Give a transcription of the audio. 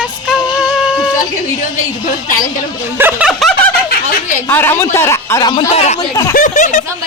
ಕುಶಾಲ್ಗೆ video ಅಂದ್ರೆ ಇದು ಬರೋ ಟ್ಯಾಲೆಂಟ್ ಎಲ್ಲ. ಅವ್ರ ಅಮ್ಮನ್ ಥರ, ಅವ್ರ ಅಮ್ಮನ್ ಥರ. ಎಕ್ಸಾಮ್.